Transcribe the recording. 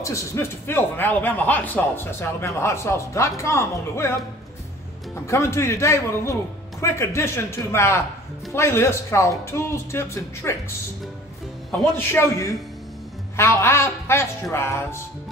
This is Mr. Phil from Alabama Hot Sauce. That's alabamahotsauce.com on the web. I'm coming to you today with a little quick addition to my playlist called Tools, Tips, and Tricks. I want to show you how I pasteurize